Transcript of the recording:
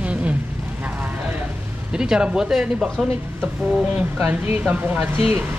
Jadi cara buatnya ini bakso nih tepung kanji, tepung aci.